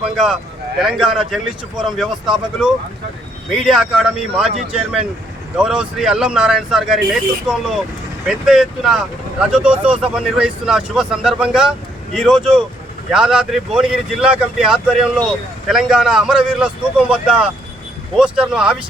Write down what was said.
Telangana journalist forum వ్యవస్థాపకులు, media academy మాజీ chairman గౌరవ శ్రీ అల్లం నారాయణ సార్ గారి నేతృత్వంలో పెద్ద ఎత్తున రజతోత్సవ సభ నిర్వహిస్తున్న శుభ సందర్భంగా ఈరోజు యాదాద్రి భువనగిరి జిల్లా కమిటీ ఆధ్వర్యంలో తెలంగాణ అమరవీరుల స్తూపం వద్ద పోస్టర్ను.